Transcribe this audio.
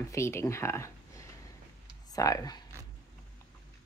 Feeding her. So.